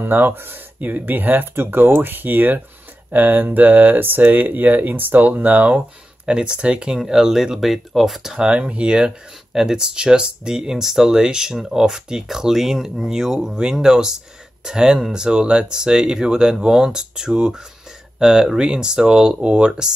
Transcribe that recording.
Now we have to go here and say, yeah, install now, and it's taking a little bit of time here, and it's just the installation of the clean new Windows 10. So let's say if you would then want to reinstall or